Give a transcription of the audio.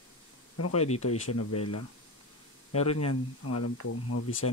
Meron kaya dito Asianovela? Meron yan, ang alam ko. Mga Vicente.